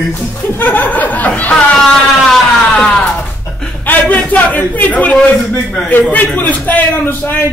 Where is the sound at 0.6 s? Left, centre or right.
Left.